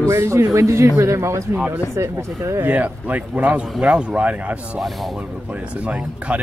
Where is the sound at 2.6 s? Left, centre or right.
Right.